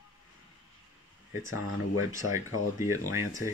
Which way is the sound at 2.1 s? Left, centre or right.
Centre.